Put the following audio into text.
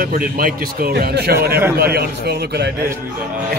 Or did Mike just go around showing everybody on his phone, look what I did?